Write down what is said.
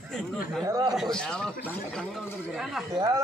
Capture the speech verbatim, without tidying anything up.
தங்கம் வந்திருக்கிறேன்.